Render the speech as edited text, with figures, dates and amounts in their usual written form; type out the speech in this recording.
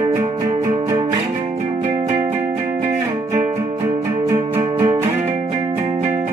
(no speech)